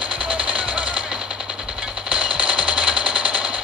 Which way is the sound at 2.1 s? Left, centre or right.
Right.